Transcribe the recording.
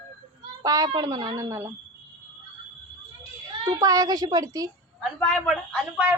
पाया पड म्हणा नन्नाला. तू पाया कशी पडती? आणि पाय पड, आणि पाय.